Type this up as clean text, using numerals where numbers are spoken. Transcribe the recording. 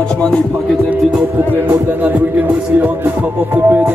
Much money, pocket empty, no problemo. Then I'm drinking whiskey on the top of the building.